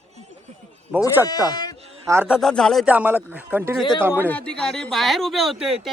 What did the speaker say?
बघू शकता, अर्धा तास झाला इथे आम्हाला कंटिन्यू इथे थांबून आहे. अधिकारी बाहेर उभे होते.